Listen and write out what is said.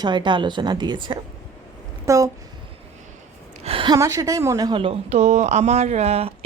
বিষয়টা আলোচনা দিয়েছে। তো আমার সেটাই মনে হলো। তো আমার।